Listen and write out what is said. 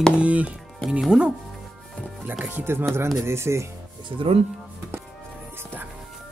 Mini 1. La cajita es más grande de ese dron. Ahí está.